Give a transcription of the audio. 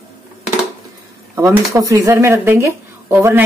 अब हम इसको फ्रीजर में रख देंगे ओवरनाइट।